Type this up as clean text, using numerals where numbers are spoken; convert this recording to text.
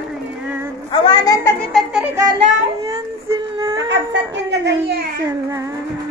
Ayan. Awanan tagitag ti regalo. Ayan sila. Kakabsat yun kagaya. Sila.